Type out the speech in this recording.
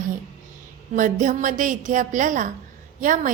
मध्यममध्ये इथे आपल्याला या.